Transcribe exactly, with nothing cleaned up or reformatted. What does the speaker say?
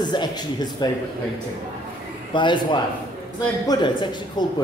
Is actually his favorite painting by his wife. It's named Buddha. It's actually called Buddha.